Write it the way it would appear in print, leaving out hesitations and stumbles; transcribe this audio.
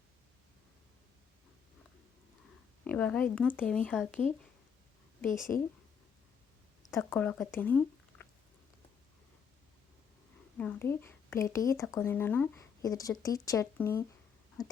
ಇವಾಗ ಇದನ್ನು ತೆವಿ ಹಾಕಿ ಬೇಯಿಸಿ ತಕ್ಕೊಳಕತ್ತೀನಿ ನೋಡಿ. ಪ್ಲೇಟಿಗೆ ತಕ್ಕೊಂಡೆ ನಾನು. ಇದ್ರ ಜೊತೆ ಚಟ್ನಿ. ಮತ್ತು.